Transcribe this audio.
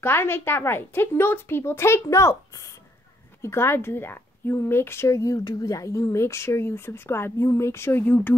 Gotta make that right. Take notes, people. Take notes. You gotta do that. You make sure you do that. You make sure you subscribe. You make sure you do.